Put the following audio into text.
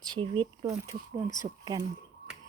ชีวิตร่วมทุกข์ร่วมสุขกัน